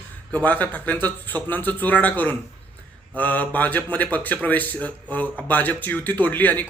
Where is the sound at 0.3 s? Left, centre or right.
Centre.